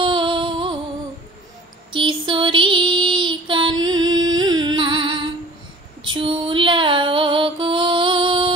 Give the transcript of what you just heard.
କିଶୋରୀ Kanha ଝୁଲାଅ ଗୋ।